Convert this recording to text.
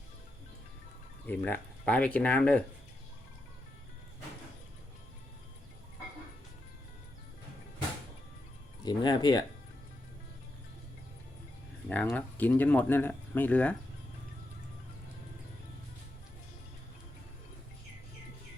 อิ่มแล้วไปไปกินน้ำเด้อ อิ่มแล้วพี่อะ ยังแล้วกินจนหมดนี่แหละไม่เหลือ